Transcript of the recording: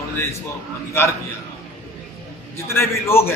उन्होंने इसको अंगीकार किया। जितने भी लोग हैं।